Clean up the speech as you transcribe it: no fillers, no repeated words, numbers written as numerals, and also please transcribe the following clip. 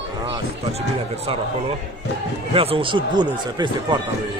Se întoarce bine adversarul acolo. Urmează un șut bun însă peste poarta lui.